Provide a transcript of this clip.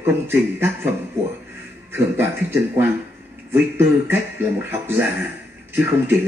Công trình tác phẩm của Thượng tọa Thích Chân Quang với tư cách là một học giả chứ không chỉ.